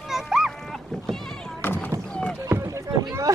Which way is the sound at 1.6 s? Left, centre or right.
Left.